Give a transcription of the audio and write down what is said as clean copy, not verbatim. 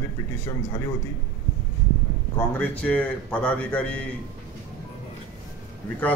Petition झाली होती. काँग्रेसचे पदाधिकारी विकास.